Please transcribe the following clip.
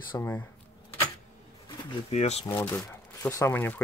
GPS модуль. Все самое необходимое.